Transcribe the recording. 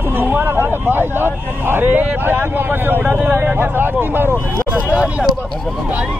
अरे प्यार मोहब्बत से उड़ाते जाएगा क्या सबको? मारो।